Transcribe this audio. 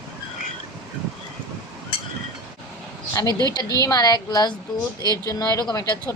আমি দুইটা ডিম আর এক গ্লাস দুধ, এর জন্য এরকম একটা ছোট।